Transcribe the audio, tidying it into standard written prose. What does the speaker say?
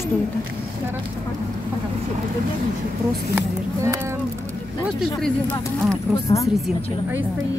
Что это? Просто, наверное. Просто с резинкой. А, просто с резинкой. А.